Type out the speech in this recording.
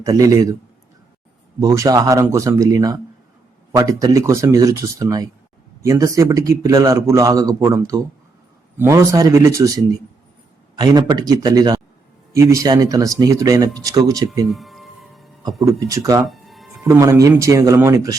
తల్లి లేదు. బహుశా ఆహారం కోసం వెళ్ళిన వాటి తల్లి కోసం ఎదురు చూస్తున్నాయి. ఎంతసేపటికి పిల్లల అరుపులు ఆగకపోవడంతో మరోసారి వెళ్ళి చూసింది. అయినప్పటికీ తల్లి రా. ఈ విషయాన్ని తన స్నేహితుడైన పిచ్చుకకు చెప్పింది. అప్పుడు పిచ్చుక, ఇప్పుడు మనం ఏం చేయగలము అని ప్రశ్న.